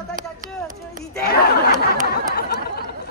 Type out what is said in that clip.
大ちゃんチューチューいて。